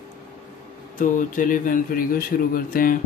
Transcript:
तो चलिए friends, video को शुरू करते हैं।